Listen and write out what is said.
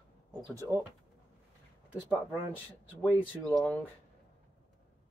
Opens it up. This back branch is way too long.